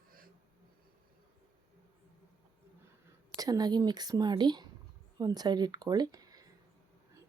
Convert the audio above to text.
ಚೆನ್ನಾಗಿ ಮಿಕ್ಸ್ ಮಾಡಿ ಒಂದು ಸೈಡ್ ಇಟ್ಕೊಳ್ಳಿ.